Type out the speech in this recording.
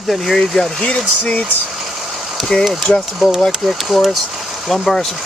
Then here you've got heated seats, okay, adjustable electric, of course, lumbar support.